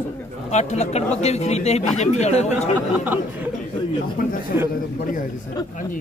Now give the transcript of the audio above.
8 लक्कड़ बग्गे भी खरीदे सी बीजेपी वाले, वो ही छੱਡ। बढ़िया है जी सर। हाँ जी।